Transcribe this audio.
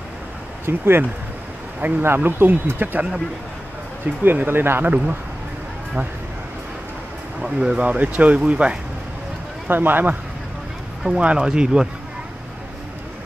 Chính quyền anh làm lung tung thì chắc chắn là bị chính quyền người ta lên án là đúng không? Đây. Mọi người vào đấy chơi vui vẻ, thoải mái mà, không ai nói gì luôn.